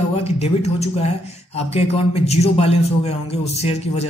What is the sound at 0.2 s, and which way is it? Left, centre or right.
Speech, centre.